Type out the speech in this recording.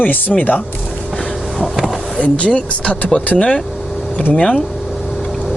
있습니다. 엔진 스타트 버튼을 누르면.